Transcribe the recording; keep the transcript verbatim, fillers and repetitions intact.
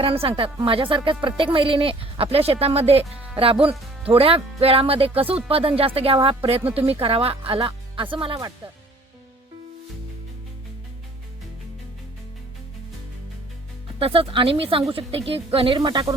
सांगतात. माझ्यासारख्याच प्रत्येक महिलेने आपल्या शेतामध्ये राबून थोड्या वेळामध्ये कसं उत्पादन जास्त घ्यावं हा प्रयत्न तुम्ही करावा आला असं मला वाटतं. तसंच आणि मी सांगू शकते की कणेरी मठाकडून.